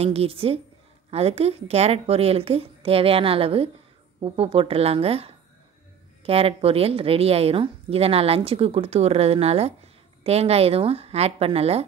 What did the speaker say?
வதங்கிருச்சு. அதுக்கு கேரட் பொரியலுக்கு தேவையான அளவு உப்பு போட்டுடலாங்க. கேரட் பொரியல் ரெடி ஆயிரும். இதை நான் லஞ்சுக்கு கொடுத்து விட்றதுனால தேங்காய் எதுவும் ஆட் பண்ணலை.